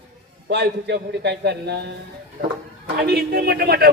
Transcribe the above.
बायकोच्या पुढे काय करणार? आणि इथे मोठं मोठं.